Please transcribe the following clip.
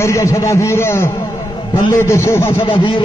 ساڈا ویر، بلے دسوہا ساڈا ویر۔